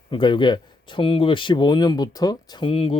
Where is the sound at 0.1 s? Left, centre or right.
Centre.